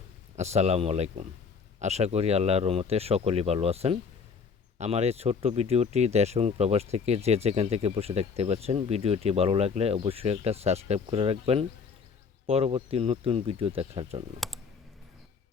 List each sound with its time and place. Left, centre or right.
0.3 s speech: right